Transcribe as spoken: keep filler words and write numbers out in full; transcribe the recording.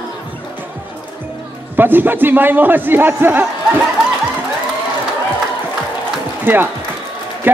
Patipati mai mo Asiata. Ia.